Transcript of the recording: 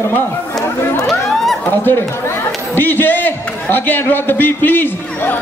हजुर, DJ, again rock the beat, please.